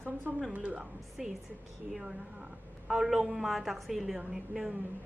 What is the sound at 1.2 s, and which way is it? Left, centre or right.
A woman's voice, centre.